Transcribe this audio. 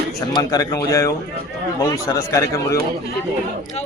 સન્માન કાર્યક્રમ યોજાયો. બહુ સરસ કાર્યક્રમ રહ્યો.